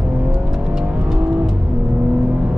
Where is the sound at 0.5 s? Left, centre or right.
Centre.